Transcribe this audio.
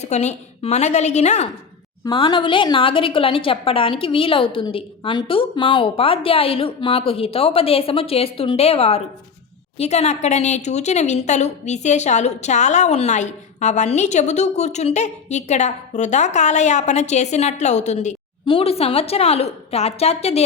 చేసుకొని మనగలిగిన మానవులే నాగరికులని చెప్పడానికి వీలవుతుంది అంటూ మా ఉపాధ్యాయులు మాకు హితోపదేశము చేస్తుండేవారు. ఇక నక్కడ నే చూచిన వింతలు విశేషాలు చాలా ఉన్నాయి. అవన్నీ చెబుతూ కూర్చుంటే ఇక్కడ వృధా కాలయాపన చేసినట్లవుతుంది. 3 సంవత్సరాలు పాశ్చాత్య.